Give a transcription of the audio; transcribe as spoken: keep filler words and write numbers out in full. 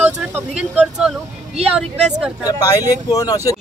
वचून पब्लिकेन करचो न्हू, ही हांव रिक्वेस्ट करता. बायलेक पळोवन अशें.